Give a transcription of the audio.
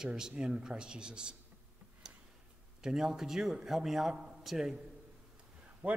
In Christ Jesus. Danielle, could you help me out today? What